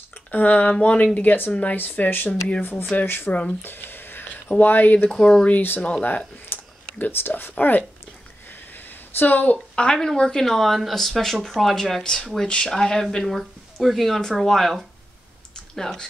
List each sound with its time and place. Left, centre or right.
0.3 s speech: left
1.8 s speech: left
3.6 s a sound: left
4.6 s speech: left
5.1 s speech: centre
5.6 s speech: left
8.5 s a sound: left
9.8 s speech: centre
10.4 s speech: centre